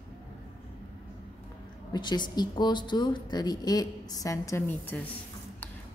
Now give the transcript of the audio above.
which is equals to 38 centimeters.